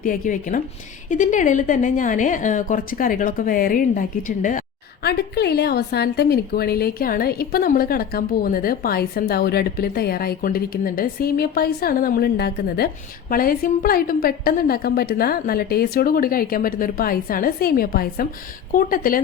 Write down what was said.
വൃത്തിയാക്കി വെക്കണം. ഇതിന്റെ ഇടയിൽ തന്നെ ഞാൻ കുറച്ച് കറികളൊക്കെ വേറെ ഉണ്ടാക്കിയിട്ടുണ്ട്. അടുക്കളയിലെ അവസാനത്തെ മിനുക്കുപണിയിലേക്കാണ് ഇപ്പം നമ്മൾ കടക്കാൻ പോകുന്നത്. പായസം ദാ ഒരു അടുപ്പിൽ തയ്യാറായിക്കൊണ്ടിരിക്കുന്നുണ്ട്. സേമിയ പായസമാണ് നമ്മൾ ഉണ്ടാക്കുന്നത്. വളരെ സിമ്പിളായിട്ടും പെട്ടെന്ന് ഉണ്ടാക്കാൻ പറ്റുന്ന നല്ല ടേസ്റ്റോട് കൂടി കഴിക്കാൻ പറ്റുന്ന ഒരു പായസമാണ് സേമിയ പായസം. കൂട്ടത്തിൽ